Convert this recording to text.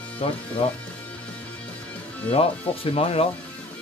Tac, là. Et là, forcément, là,